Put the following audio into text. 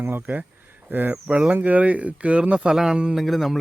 ഞങ്ങളൊക്കെ വെള്ളം കയറുന്ന സ്ഥലമാണെന്നുണ്ടെങ്കിൽ നമ്മൾ.